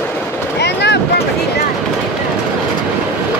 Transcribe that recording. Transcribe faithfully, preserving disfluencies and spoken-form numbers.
And not Bremerton.